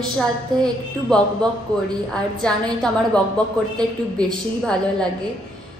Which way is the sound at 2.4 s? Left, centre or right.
Centre.